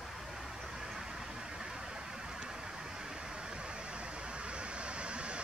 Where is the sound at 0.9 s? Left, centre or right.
Centre.